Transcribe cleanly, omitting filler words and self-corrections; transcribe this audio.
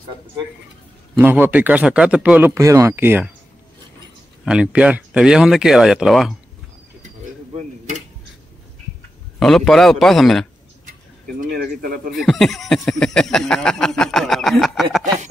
No fue a picar zacate, pero lo pusieron aquí a limpiar. Te viejo donde quiera, ya trabajo. No lo parado pasa, mira. Que no mira, aquí está la perrita.